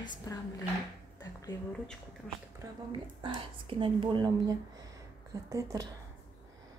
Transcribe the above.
Без проблем. Так, в левую ручку, потому что право у меня сгинать больно, у меня катетер.